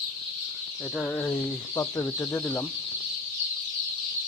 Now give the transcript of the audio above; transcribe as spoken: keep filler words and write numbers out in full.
এটা এই পাত্রের ভিতরে দিয়ে দিলাম।